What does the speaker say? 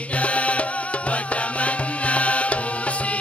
وتمنى.